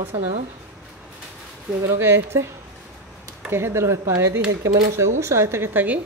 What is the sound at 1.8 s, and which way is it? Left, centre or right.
Speech, right.